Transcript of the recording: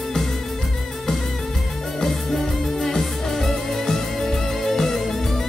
Estremecer.